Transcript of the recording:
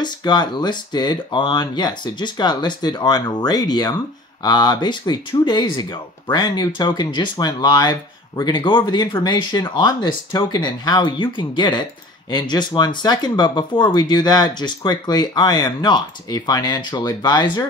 Just got listed on, yes, it just got listed on Raydium basically 2 days ago. Brand new token just went live. We're going to go over the information on this token and how you can get it in just 1 second. But before we do that, just quickly, I am not a financial advisor.